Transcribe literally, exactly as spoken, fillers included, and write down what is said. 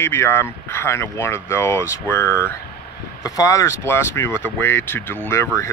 Maybe I'm kind of one of those where the Father's blessed me with a way to deliver his.